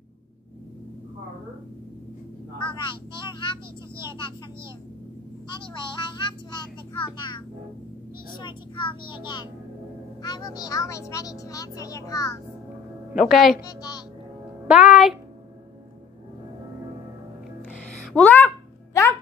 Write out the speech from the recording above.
Carter. Alright, they are happy to hear that from you. Anyway, I have to end the call now. Be sure to call me again. I will be always ready to answer your calls. Okay. Good day. Bye. Well, that.